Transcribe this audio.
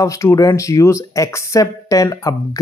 Of students use accept and